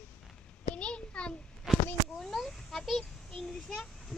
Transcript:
Ini kambing gunung, tapi Inggrisnya.